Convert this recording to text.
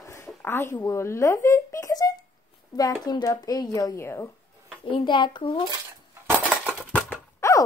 I will love it because it vacuumed up a yo-yo. Ain't that cool? Oh,